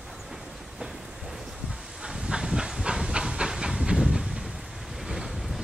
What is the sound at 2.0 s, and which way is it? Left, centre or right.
Hiss, centre.